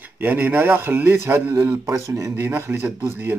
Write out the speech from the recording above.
يعني هنايا خليت هاد ال pression اللي عندي هنا خليتها دوز ليا.